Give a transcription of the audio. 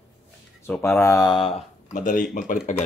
So para madali magpalit agad.